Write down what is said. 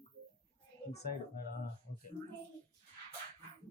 Side, okay.